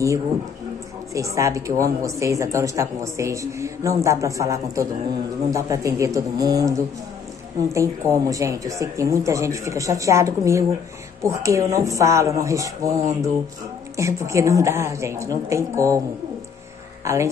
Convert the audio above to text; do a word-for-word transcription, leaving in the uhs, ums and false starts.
Vocês sabem que eu amo vocês, adoro estar com vocês. Não dá pra falar com todo mundo, não dá pra atender todo mundo. Não tem como, gente. Eu sei que tem muita gente que fica chateada comigo porque eu não falo, não respondo. É porque não dá, gente, não tem como. Além